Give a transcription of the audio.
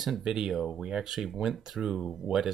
Recent video, we actually went through what is